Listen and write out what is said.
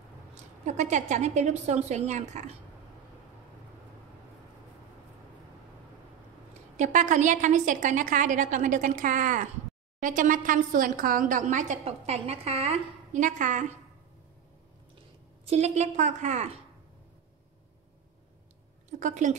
แล้วก็จัดให้เป็นรูปทรงสวยงามค่ะ เดี๋ยวป้าขออนุญาตทำให้เสร็จก่อนนะคะเดี๋ยวเรากลับมาดูกันค่ะ เราจะมาทำส่วนของดอกไม้จัดตกแต่งนะคะนี่นะคะ ชิ้นเล็กๆพอค่ะ แล้วก็ค